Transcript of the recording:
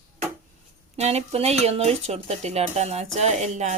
ഞാനിപ്പോൾ നെയ്യൊന്നും ഒഴിച്ചു കൊടുത്തിട്ടില്ല കേട്ടോ. എന്ന് വെച്ചാൽ എല്ലാ